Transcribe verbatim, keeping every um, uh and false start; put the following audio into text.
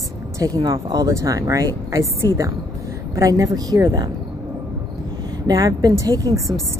Taking off all the time, right? I see them, but I never hear them. Now, I've been taking some steps.